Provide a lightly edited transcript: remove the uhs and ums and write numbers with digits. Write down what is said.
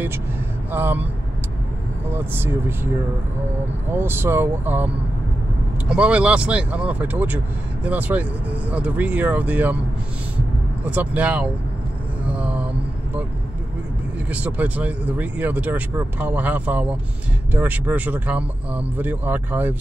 Page. Let's see over here. Also, oh, by the way, last night, I don't know if I told you. Yeah, that's right. The re-ear of the, it's up now, but you can still play tonight. The re-ear of the Derek Shapiro Power Half Hour, DerekShapiro.com, video archives.